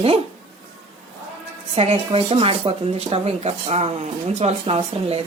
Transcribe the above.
సెగ ఎక్కువైతే మాడిపోతుంది స్టవ్, ఇంకా ఉంచవలసిన అవసరం లేదు.